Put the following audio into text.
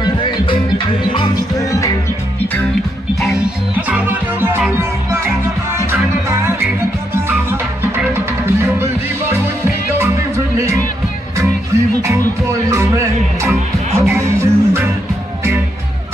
Do you believe I would take those things with me? Even to the policeman. I wouldn't do that.